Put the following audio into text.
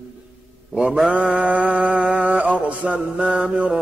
وَمَا أَرْسَلْنَا مِن.